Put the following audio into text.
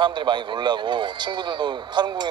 사람들이 많이 놀라고 친구들도 파룬궁에.